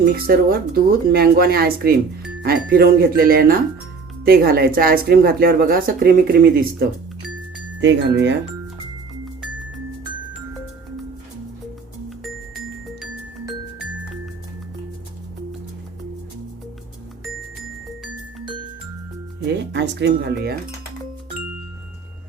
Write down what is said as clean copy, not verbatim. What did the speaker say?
मिक्सरवर दूध, मँगो आणि आईस्क्रीम फिरवून घेतलेले आहे ना, ते घालायचं. आईस्क्रीम घातल्यावर बघा असं क्रीमी क्रीमी दिसतं, ते घालूया. हे आईस्क्रीम घालूया.